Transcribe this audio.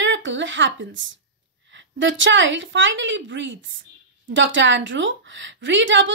Miracle happens. The child finally breathes. Dr. Andrew redoubles.